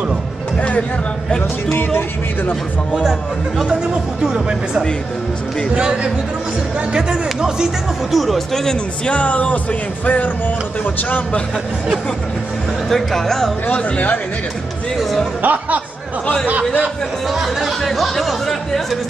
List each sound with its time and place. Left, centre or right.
0.6 s music: left
3.0 s speech: centre
8.1 s speech: centre
9.1 s music: left
11.0 s a man's voice: left
12.9 s speech: centre
13.9 s music: left
15.4 s speech: right
17.3 s speech: centre